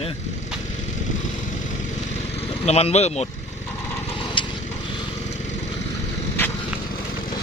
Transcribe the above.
น้ำมันเวอร์หมด